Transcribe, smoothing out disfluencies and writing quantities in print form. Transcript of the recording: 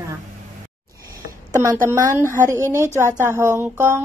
Teman-teman, hari ini cuaca Hong Kong.